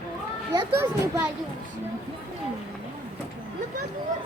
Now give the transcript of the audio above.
Я тоже не боюсь.